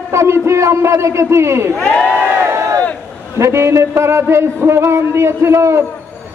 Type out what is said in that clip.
একটা মিছিল আমরা দেখেছি। সেদিন তারা যে স্লোগান দিয়েছিল,